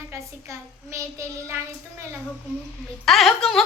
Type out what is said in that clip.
का शिकार मैं तेली लाणी तुम्हाला हुकुम हुकुम. हुकुम.